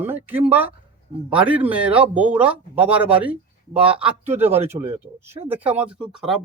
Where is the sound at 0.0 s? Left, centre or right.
Centre.